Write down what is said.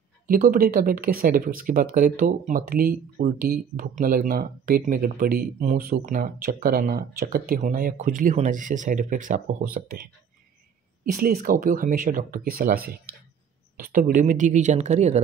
लिकोपीडी tablet के side effects की बात करें तो मतली, उल्टी, भूख न लगना, पेट में गड़बड़ी, मुंह सूखना, चक्कर आना, चकत्ते होना या खुजली होना जैसे साइड इफेक्ट्स आपको हो सकते हैं। इसलिए इसका उपयोग हमेशा डॉक्टर की सलाह से। दोस्तों, वीडियो में दी गई जानकारी अगर